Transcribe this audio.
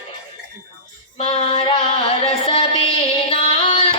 મારા રસબીના.